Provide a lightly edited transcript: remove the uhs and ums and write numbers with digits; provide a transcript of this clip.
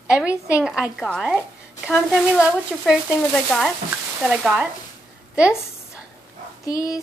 Everything I got. Comment down below what's your favorite thing that I got. These.